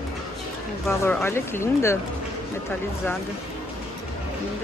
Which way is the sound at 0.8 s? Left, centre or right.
Centre.